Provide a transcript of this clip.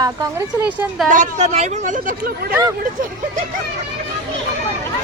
Congratulation. नाही, पण माझं तसलं पुढे.